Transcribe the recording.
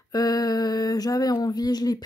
J'avais envie, je l'ai.